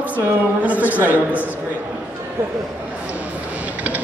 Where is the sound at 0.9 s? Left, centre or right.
Right.